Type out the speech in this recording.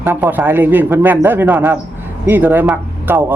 นำพอสายเลขวิ่งเพิ่นแม่นเด้อพี่น้องนะครับ นี่ตัวใดมักเก้า